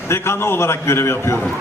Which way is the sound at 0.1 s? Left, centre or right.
Left.